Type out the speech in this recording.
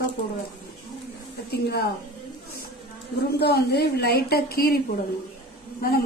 போடுவேன். பார்த்தீங்களா, முருங்கைக்காய் வந்து லைட்டாக கீறி போடணும்.